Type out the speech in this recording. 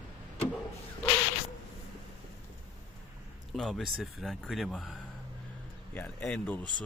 ABS fren, klima. Yani en dolusu.